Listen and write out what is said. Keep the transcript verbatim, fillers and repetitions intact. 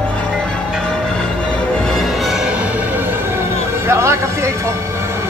Ja, lekker Pietro.